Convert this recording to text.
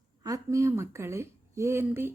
ಆತ್ಮೀಯ ಮಕ್ಕಳೇ, ANB.